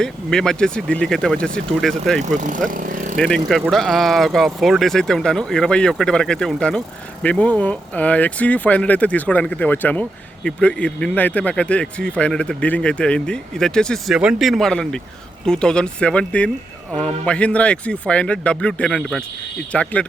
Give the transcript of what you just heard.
మేము వచ్చేసి ఢిల్లీకి అయితే వచ్చేసి 2 డేస్ అయితే అయిపోతుంది సార్. నేను ఇంకా కూడా ఒక 4 డేస్ అయితే ఉంటాను. 21 వరకు అయితే ఉంటాను. మేము XUV 500 అయితే తీసుకోవడానికి అయితే వచ్చాము. ఇప్పుడు నిన్న అయితే మాకైతే XUV 500 అయితే డీలింగ్ అయితే అయింది. ఇది వచ్చేసి 17 మోడల్ అండి. 2017 Mahindra XUV 500 W10 అండి ఫ్రెండ్స్. ఈ చాక్లెట్.